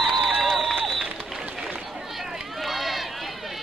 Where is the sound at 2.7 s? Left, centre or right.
Centre.